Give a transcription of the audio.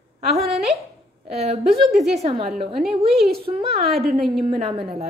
አሁን እኔ ብዙ ጊዜ እሰማለሁ። እኔ ውይ እሱማ አያድነኝም ምናምን እላለሁ።